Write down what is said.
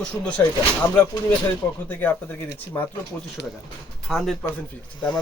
সুন্দর শাড়িটা আমরা পূর্ণিমা শাড়ির পক্ষ থেকে আপনাদেরকে দিচ্ছি মাত্র 2500 টাকা, 100% ফিক্সড।